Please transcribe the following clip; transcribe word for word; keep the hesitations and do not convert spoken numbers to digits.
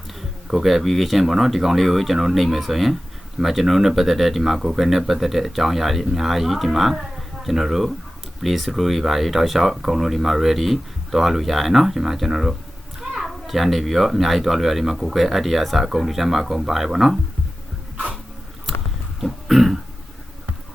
Google application ပေါ့နော်ဒီကောင်လေးကိုကျွန်တော်နှိပ်မယ်ဆိုရင်ဒီမှာကျွန်တော်တို့နဲ့ပတ်သက်တဲ့ဒီမှာ Google နဲ့ပတ်သက်တဲ့အကြောင်းအရာတွေအများကြီးဒီမှာကျွန်တော်တို့ Play Store တွေပါတွေတောက်လျှောက်အကုန်လုံးဒီမှာ ready သွားလို့ရရနော်ဒီမှာကျွန်တော်တို့ဒီကနေပြီးတော့အများကြီးသွားလို့ရတယ်ဒီမှာ Google Ads တွေအစားအကုန်ဒီထဲမှာအကုန်ပါတယ်ပေါ့နော်။